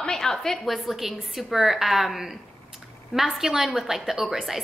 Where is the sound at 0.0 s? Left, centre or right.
Centre.